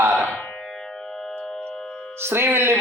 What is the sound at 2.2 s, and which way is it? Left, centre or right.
Speech, right.